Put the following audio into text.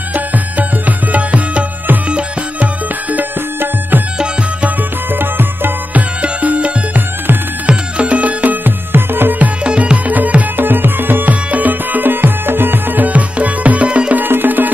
(no speech)